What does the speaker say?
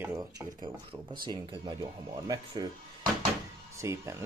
Csirkehúsról beszélünk, ez nagyon hamar megfő, szépen.